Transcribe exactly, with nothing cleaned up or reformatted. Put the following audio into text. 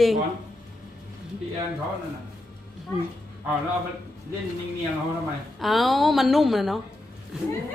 หมอน พี่แอนเขานั่นน่ะ เอาแล้วเอาไปเล่นเนียงๆเขาทำไม เอามันนุ่มเลยเนาะ